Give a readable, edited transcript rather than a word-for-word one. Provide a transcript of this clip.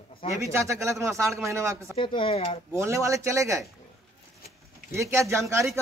ये भी चाचा गलत में आषाढ़ के महीने में आपके साथ तो है यार। बोलने वाले चले गए। ये क्या जानकारी का।